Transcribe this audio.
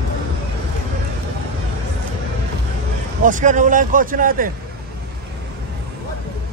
Oscar, nawala yung kotse natin.